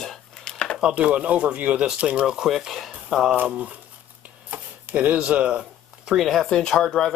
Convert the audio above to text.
I'll do an overview of this thing real quick. It is a 3.5 inch hard drive.